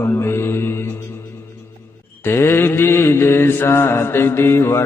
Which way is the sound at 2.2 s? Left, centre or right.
Left.